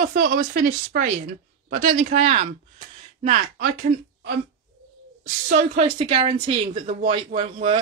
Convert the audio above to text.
I thought I was finished spraying, but I don't think I am. Now, I'm so close to guaranteeing that the white won't work.